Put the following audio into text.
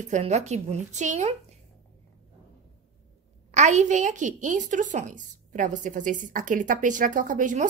Clicando aqui bonitinho. Aí, vem aqui, instruções, pra você fazer aquele tapete lá que eu acabei de mostrar.